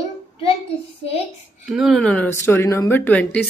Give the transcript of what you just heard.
26. No. Story number 20.